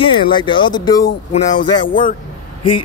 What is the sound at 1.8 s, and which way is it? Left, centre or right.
Speech, left.